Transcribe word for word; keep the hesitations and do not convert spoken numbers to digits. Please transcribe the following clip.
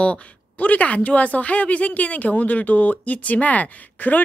뿌리가 안 좋아서 하엽이 생기는 경우들도 있지만 그럴